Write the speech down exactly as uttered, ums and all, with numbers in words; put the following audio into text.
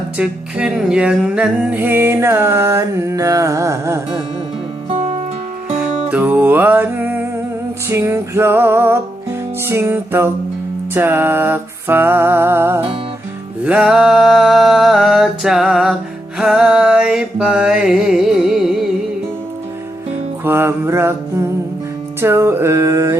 จะขึ้นอย่างนั้นให้นานนาน ตะวัน ชิงพลบชิงตกจากฟ้า ลาจากหายไป ความรัก เจ้าเอ๋ย